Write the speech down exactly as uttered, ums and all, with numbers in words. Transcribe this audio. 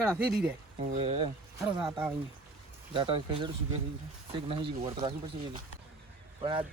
થઈ દીધે. ઓવે. ખરો જાતા અહીંયા. જાતા કઈ જડું શું કે છે નહીં, શીખી વર્ત રાખવી પડશે એને. પણ આ.